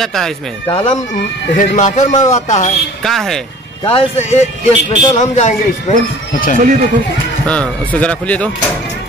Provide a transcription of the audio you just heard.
जाता है इसमें? ताला हेडमास्टर मरवाता है। क्या है? क्या है स्पेशल हम जाएंगे इसमें। अच्छा चलिए तो। हाँ, उसको जरा खोलिए तो।